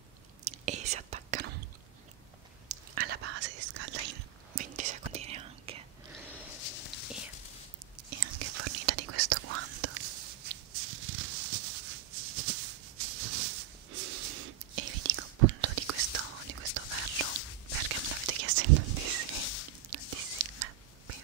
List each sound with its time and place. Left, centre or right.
0.4 s whispering: right
2.7 s whispering: right
6.5 s a sound: left
8.1 s whispering: right
17.8 s whispering: right